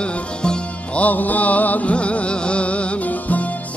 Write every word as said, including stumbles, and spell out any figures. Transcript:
Ağlarım.